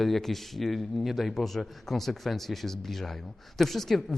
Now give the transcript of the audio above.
Jakieś, nie daj Boże, konsekwencje się zbliżają. Te wszystkie